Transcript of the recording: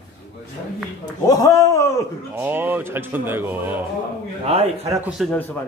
오호! 잘 쳤네, 이거. 아이, 가라쿠스 연습하네.